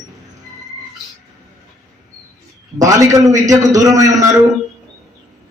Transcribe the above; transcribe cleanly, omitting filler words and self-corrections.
బాలికలు విద్యకు దూరమై ఉన్నారు.